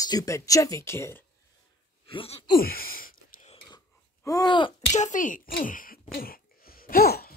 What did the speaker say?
Stupid Jeffy kid. Jeffy!